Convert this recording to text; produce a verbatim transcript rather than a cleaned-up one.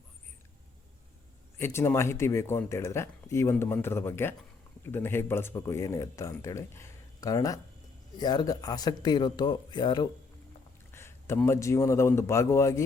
ಹೆಚ್ಚಿನ ಮಾಹಿತಿ ಬೇಕು ಅಂತೇಳಿದರೆ ಈ ಒಂದು ಮಂತ್ರದ ಬಗ್ಗೆ, ಇದನ್ನು ಹೇಗೆ ಬಳಸಬೇಕು, ಏನು ಎತ್ತ ಅಂತೇಳಿ. ಕಾರಣ ಯಾರಿಗೆ ಆಸಕ್ತಿ ಇರುತ್ತೋ, ಯಾರು ತಮ್ಮ ಜೀವನದ ಒಂದು ಭಾಗವಾಗಿ.